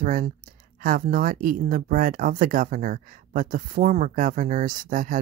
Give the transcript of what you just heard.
Have not eaten the bread of the governor, but the former governors that had